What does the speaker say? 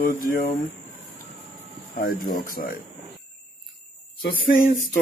Sodium hydroxide. So since